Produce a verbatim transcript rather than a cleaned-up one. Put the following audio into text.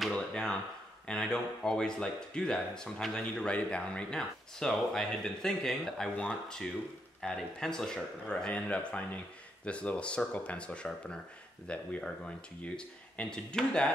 Whittle it down, and I don't always like to do that. Sometimes I need to write it down right now. So I had been thinking that I want to add a pencil sharpener. I ended up finding this little circle pencil sharpener that we are going to use. And to do that,